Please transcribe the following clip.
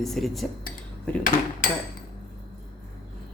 അനുസരിച്ച് ഒരു മുക്കാൽ.